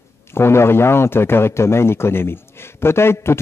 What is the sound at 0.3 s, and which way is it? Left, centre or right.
A man's voice, left.